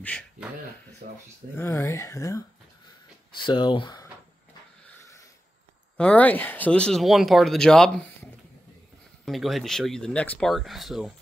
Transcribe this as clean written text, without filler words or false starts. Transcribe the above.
Yeah, that's what I was just thinking. All right, yeah. So, all right, so this is one part of the job. Let me go ahead and show you the next part. So.